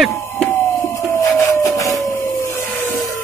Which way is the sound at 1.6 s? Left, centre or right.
Left.